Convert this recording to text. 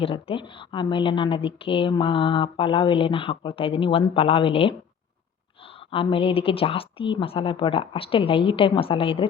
ಇರುತ್ತೆ. ಆಮೇಲೆ ನಾನು ಅದಕ್ಕೆ ಪಲಾವ್ ಎಲೆನ ಹಾಕ್ಕೊಳ್ತಾಯಿದ್ದೀನಿ, ಒಂದು ಪಲಾವ್ ಎಲೆ. ಆಮೇಲೆ ಇದಕ್ಕೆ ಜಾಸ್ತಿ ಮಸಾಲೆ ಬೇಡ, ಅಷ್ಟೇ ಲೈಟಾಗಿ ಮಸಾಲೆ ಇದ್ದರೆ.